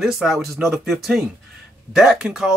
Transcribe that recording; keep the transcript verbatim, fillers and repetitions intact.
This side, which is another fifteen. That can cause